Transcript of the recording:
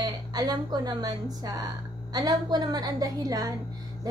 Alam ko naman ang dahilan.